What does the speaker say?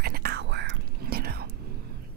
An hour, you know.